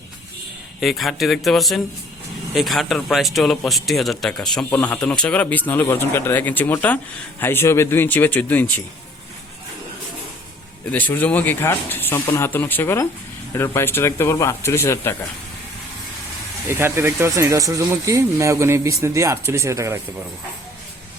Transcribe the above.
এই খাটটি দেখতে পাচ্ছেন, এই খাটটার প্রাইসটা হলো 65,000 টাকা। সম্পূর্ণ হাতে নকশা করা, বিছনা হলো গর্জন কাঠের 1 ইঞ্চি মোটা, হাইসে হবে 2 ইঞ্চি বা 14 ইঞ্চি। এদের সূর্যমুখী খাট, সম্পূর্ণ হাতে নকশা করা, এটার প্রাইসটা রাখতে পারবো 48,000 টাকা। এই খাটটি দেখতে পাচ্ছেন, এটা সূর্যমুখী মেহগনি বিছনা দিয়ে 48,000 টাকা রাখতে পারবো।